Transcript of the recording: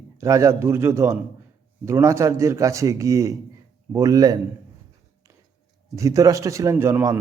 রাজা দুর্যোধন দ্রোণাচার্যের কাছে গিয়ে বললেন, ধৃতরাষ্ট্র ছিলেন জন্মান্ধ।